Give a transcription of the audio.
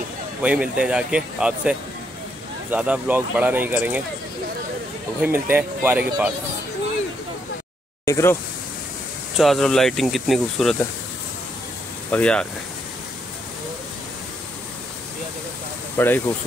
वहीं मिलते हैं जाके आपसे, ज़्यादा ब्लॉग बड़ा नहीं करेंगे, तो वहीं मिलते हैं फुहारे के पास। देख रहे हो चारों तरफ लाइटिंग कितनी खूबसूरत है। और यार बड़ा ही खूबसूरत।